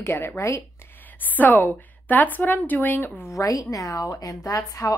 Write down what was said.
Get it, right? So that's what I'm doing right now, and that's how